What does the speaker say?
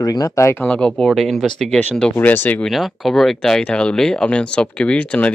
Kuri kena tai khan laga opor te investigation toh kuri ase koina khobor ekta ahi thaka tu hoile apni khan sob ke bi janai.